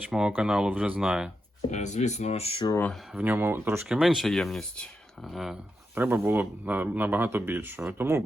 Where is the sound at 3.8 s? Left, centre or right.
Centre.